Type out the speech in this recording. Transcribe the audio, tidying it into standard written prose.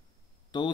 तो।